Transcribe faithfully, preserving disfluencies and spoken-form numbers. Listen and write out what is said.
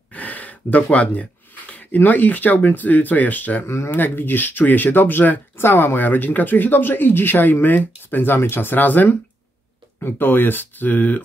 Dokładnie. No i chciałbym, co jeszcze? Jak widzisz, czuję się dobrze, cała moja rodzinka czuje się dobrze i dzisiaj my spędzamy czas razem. To jest